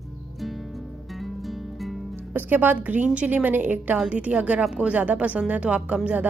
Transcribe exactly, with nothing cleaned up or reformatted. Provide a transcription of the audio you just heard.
उसके बाद green chilli मैंने एक डाल दी थी, अगर आपको ज़्यादा पसंद है तो आप कम ज़्यादा।